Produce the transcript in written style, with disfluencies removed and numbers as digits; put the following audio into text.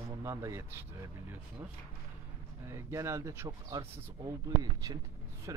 Tohumundan da yetiştirebiliyorsunuz. Genelde çok arsız olduğu için sürekli.